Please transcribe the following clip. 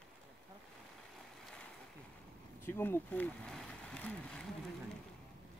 지금 무풍.